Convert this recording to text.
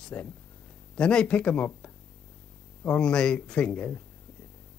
Them. Then I pick them up on my finger.